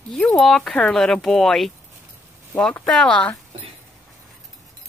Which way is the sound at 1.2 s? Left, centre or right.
Centre.